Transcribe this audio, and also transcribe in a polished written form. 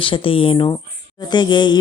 ವಿಶೇಷತೆ ಏನು, ಜೊತೆಗೆ.